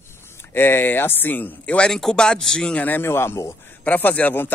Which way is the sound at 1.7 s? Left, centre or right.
Centre.